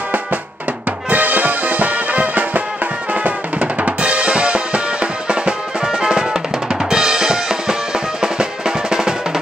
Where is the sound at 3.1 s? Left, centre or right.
Right.